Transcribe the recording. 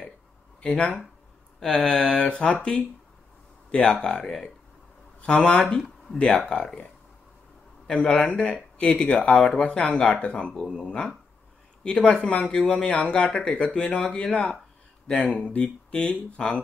එහෙනම් සති දෙආකාරයයි. සමාධි දෙආකාරයයි. දැන් බලන්න ඒ ටික ආවට පස්සේ අංග 8 සම්පූර්ණ වුණා. ඊට පස්සේ මං කිව්වා මේ අංග 8ට එකතු වෙනවා කියලා. දැන් දිට්ඨි,